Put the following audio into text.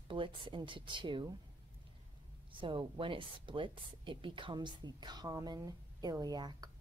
Splits into two. So when it splits, it becomes the common iliac